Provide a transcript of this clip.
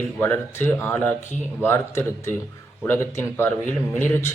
வளர்த்து ஆளாக்கி வார்த்தெடுத்து உலகத்தின் பார்வையில் மிளிரச்.